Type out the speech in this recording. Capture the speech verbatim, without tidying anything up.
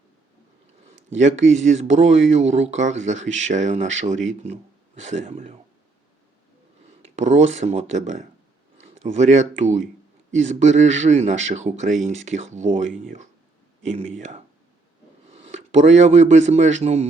Який зі зброєю в руках захищає нашу рідну землю. Просимо тебе, врятуй і збережи наших українських воїнів ім'я. Прояви безмежну.